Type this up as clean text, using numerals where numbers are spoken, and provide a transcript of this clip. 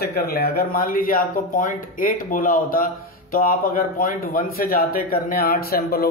कर लें। अगर मान लीजिए आपको 0.8 बोला होता तो आप अगर 0.1 से जाते करने 8 सैंपलों।